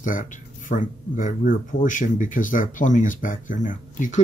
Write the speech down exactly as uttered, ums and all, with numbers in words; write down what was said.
That front, that rear portion, because that plumbing is back there now. You could